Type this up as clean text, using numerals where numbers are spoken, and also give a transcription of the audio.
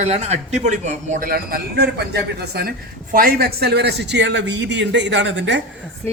മോഡലാണ്, അടിപൊളി മോഡലാണ്. നല്ലൊരു പഞ്ചാബി ഡ്രസ്സാണ്. 5XL വരെ സ്റ്റിച്ച് ചെയ്യാനുള്ള വീതിയുണ്ട്. ഇതാണ് ഇതിന്റെ.